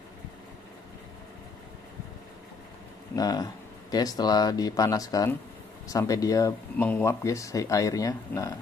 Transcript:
Nah, oke, setelah dipanaskan sampai dia menguap guys airnya. Nah,